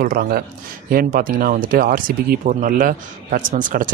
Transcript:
சொல்கிறாங்க. ஏன்னு பார்த்தீங்கன்னா வந்துட்டு ஆர்சிபிக்கு இப்போ ஒரு நல்ல பேட்ஸ்மேன்ஸ் கிடச்சி.